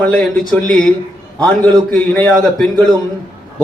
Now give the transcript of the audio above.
அல்ல என்று சொல்லி ஆண்களுக்கு இணையாக பெண்களும்.